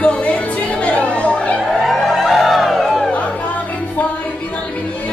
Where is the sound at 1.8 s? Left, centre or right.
Centre.